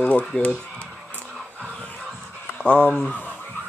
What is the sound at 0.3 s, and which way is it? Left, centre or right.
Speech, left.